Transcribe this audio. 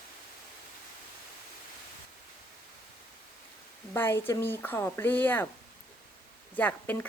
ใบจะมีขอบเรียบ หยักเป็น